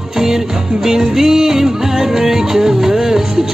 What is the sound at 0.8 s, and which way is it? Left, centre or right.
Music, centre.